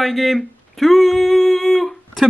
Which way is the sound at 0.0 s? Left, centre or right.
Centre.